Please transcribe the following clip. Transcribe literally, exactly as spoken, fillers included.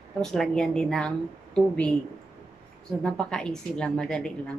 Tapos lagyan din ng tubig. So napaka-easy lang, madali lang.